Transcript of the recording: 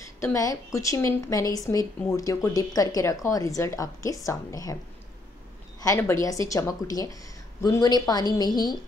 तो मैं कुछ ही मिनट मैंने इसमें मूर्तियों को डिप करके रखा और रिज़ल्ट आपके सामने है ना, बढ़िया से चमक उठी है। गुनगुने पानी में ही।